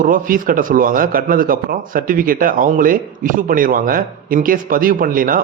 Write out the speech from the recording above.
ரூபா ஃபீஸ் கட்ட சொல்லுவாங்க. கட்டினதுக்கப்புறம் சர்டிஃபிகேட்டை அவங்களே இஷ்யூ பண்ணிடுவாங்க. இன்கேஸ் பதிவு பண்ணலினா.